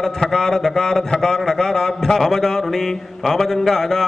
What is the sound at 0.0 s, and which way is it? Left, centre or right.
A man's voice, centre.